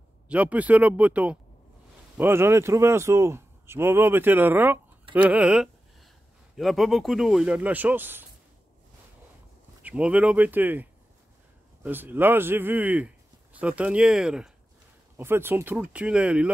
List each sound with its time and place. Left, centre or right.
0.3 s speech: centre
9.8 s speech: centre